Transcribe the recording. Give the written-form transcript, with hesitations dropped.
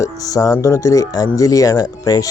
സാന്ത്വനത്തിലെ അഞ്ജലിയാണ്.